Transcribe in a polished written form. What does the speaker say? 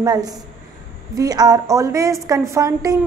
Animals. We are always confronting.